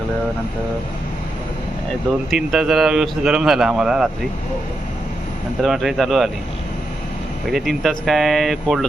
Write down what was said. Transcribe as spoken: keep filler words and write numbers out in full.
लागलं. नंतर दोन तीन तास जरा व्यवस्थित गरम झालं आम्हाला रात्री. नंतर मग ट्रेन चालू झाली. पहिले तीन तास काय कोल्ड.